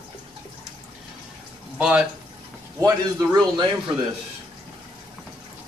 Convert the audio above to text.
But what is the real name for this?